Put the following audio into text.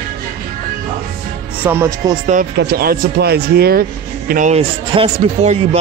So much cool stuff. Got your art supplies here. You can always test before you buy.